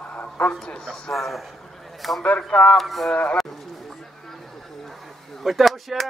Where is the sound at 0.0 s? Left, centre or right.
Left.